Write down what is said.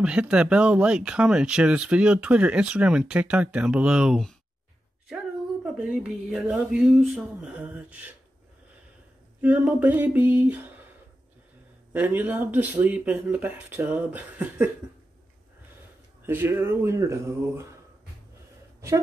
Hit that bell, like, comment, and share this video. Twitter, Instagram, and TikTok down below. Shadow, my baby, I love you so much. You're my baby. And you love to sleep in the bathtub. 'Cause you're a weirdo.